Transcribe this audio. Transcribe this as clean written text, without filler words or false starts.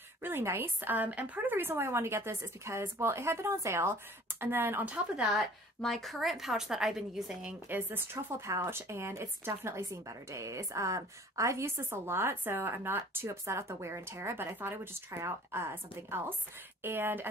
Really nice. And part of the reason why I wanted to get this is because, well, it had been on sale. And then on top of that, my current pouch that I've been using is this truffle pouch, and it's definitely seen better days. I've used this a lot, so I'm not too upset at the wear and tear, but I thought I would just try out something else. And